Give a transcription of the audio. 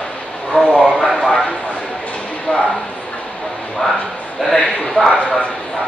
รอรัฐบาลชุดใหม่ผมคิดว่า มันดีมากและในที่สุดก็อาจจะมาสู่การ